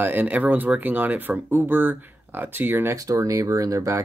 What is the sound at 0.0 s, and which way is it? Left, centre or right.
Speech, right.